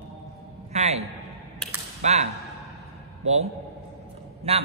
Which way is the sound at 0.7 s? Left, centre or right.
Right.